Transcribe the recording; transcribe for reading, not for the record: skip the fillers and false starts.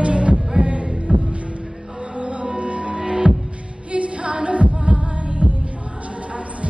He's kind of funny. Should I say?